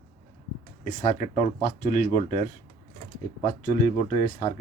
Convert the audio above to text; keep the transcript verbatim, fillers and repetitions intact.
এই সার্কিটটা হল পাঁচচল্লিশ ভোল্টের। এই পাঁচচল্লিশ ভোল্টের এই সার্কিট।